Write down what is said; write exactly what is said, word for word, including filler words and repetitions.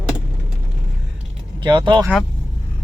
เกียร์ออโต้ครับ